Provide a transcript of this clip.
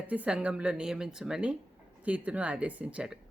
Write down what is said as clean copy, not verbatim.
ప్రతి సంఘంలో నియమించమని తీతును ఆదేశించాడు.